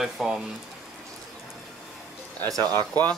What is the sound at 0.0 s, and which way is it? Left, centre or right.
Speech, centre.